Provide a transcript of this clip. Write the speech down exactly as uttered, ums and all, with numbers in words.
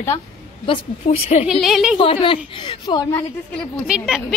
बेटा बस पूछ रहे हैं, ले ले फॉर्मेलिटीज के लिए पूछ रहे हैं।